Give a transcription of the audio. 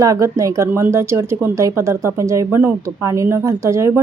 लागत नाही, कारण मंद आचेवरती कोणताही पदार्थ आपण ज्यावेळी बनवतो, पाणी न घालता ज्यावेळी.